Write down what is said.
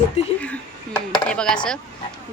हे बघा असं.